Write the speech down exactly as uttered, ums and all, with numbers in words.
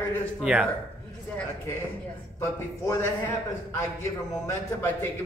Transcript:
It is for Yeah. her. Exactly. Okay? Yes. But before that happens, I give her momentum by taking